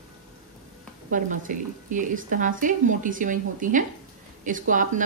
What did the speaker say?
वर्मासेली। ये इस तरह से मोटी सेवई होती हैं। इसको आप